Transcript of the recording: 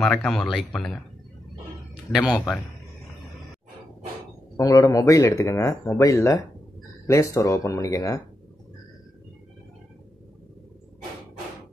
மறக்காமல் ஒரு லைக் பண்ணுங்கள். டெமோவை பாருங்கள். உங்களோட மொபைல் எடுத்துக்கோங்க. மொபைலில் play store open பண்ணிக்கோங்க.